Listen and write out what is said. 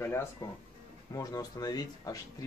Коляску можно установить аж три.